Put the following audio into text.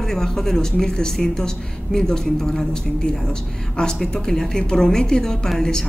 Debajo de los 1300-1200 grados centígrados, aspecto que le hace prometedor para el desarrollo.